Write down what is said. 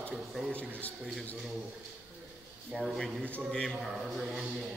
To approach, he can just play his little far away neutral game however long he wants.